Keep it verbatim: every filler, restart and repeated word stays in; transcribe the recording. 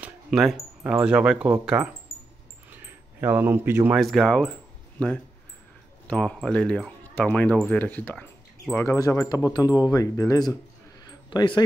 Né? Ela já vai colocar. Ela não pediu mais gala, né? Então, ó, olha ali, ó, o tamanho da oveira que tá. Logo ela já vai tá botando o ovo aí, beleza? Então é isso aí.